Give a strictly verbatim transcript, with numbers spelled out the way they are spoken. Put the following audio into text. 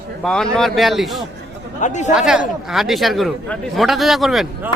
বাউান্ন আর বিয়াল্লিশ। আচ্ছা, হাড্ডি সার গরু মোটা তাজা করবেন।